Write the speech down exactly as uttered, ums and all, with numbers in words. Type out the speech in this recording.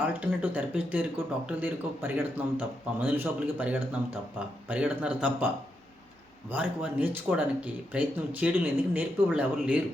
Alternative therapist దగ్గరకో, doctor దగ్గరకో పరిగెడుతున్నాం తప్ప, మందుల షాపులకి పరిగెడుతున్నాం తప్ప పరిగెడుతున్నారు తప్ప వారికి వారు నేర్చుకోవడానికి ప్రయత్నం చేయడం లేదు. ఎందుకంటే నేర్పే వాళ్ళు ఎవరు లేరు.